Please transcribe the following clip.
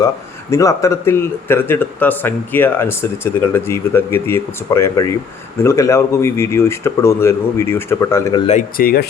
നിങ്ങൾ അത്തരത്തിൽ തിരഞ്ഞെടുത്ത സംഖ്യ അനുസരിച്ച് നിങ്ങളുടെ ജീവിതഗതിയെക്കുറിച്ച് പറയാൻ കഴിയും. നിങ്ങൾക്കെല്ലാവർക്കും ഈ വീഡിയോ ഇഷ്ടപ്പെടുമെന്ന് കരുതുന്നു. വീഡിയോ ഇഷ്ടപ്പെട്ടാൽ നിങ്ങൾ ലൈക്ക് ചെയ്യുക.